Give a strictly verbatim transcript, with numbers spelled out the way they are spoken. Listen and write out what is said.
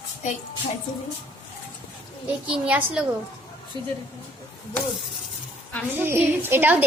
এই খাইছে। এ কি নিয়ে আসলো গো? এটাও।